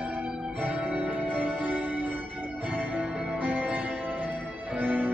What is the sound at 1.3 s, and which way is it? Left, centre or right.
Music, right.